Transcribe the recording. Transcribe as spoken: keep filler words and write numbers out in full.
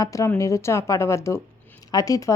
మాత్రం నిరుత్సాహపడవద్దు. అతి త్వర.